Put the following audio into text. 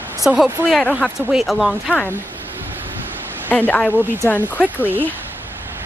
So hopefully I don't have to wait a long time and I will be done quickly.